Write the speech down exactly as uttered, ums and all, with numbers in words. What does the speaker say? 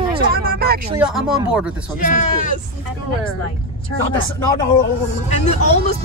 So I'm, I'm actually, I'm on board with this one. This one's cool. Yes, let's go, Eric. Not this, no, no. And the almost.